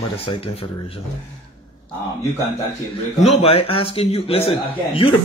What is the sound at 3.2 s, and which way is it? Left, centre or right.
Speech, left.